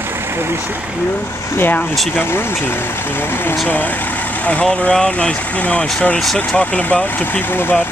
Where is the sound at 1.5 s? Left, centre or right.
Left.